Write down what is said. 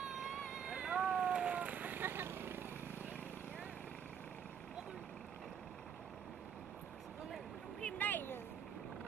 Hello. Phim đây.